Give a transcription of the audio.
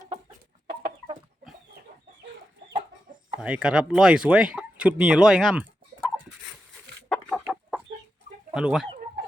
สายกัดครับร้อยสวย ชุดนี้ร้อยงาม มาลูกมา